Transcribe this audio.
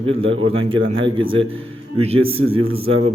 Oradan gelen herkese ücretsiz yıldızlar ve